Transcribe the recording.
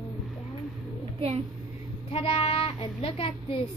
Down here. Then, ta-da! And look at this.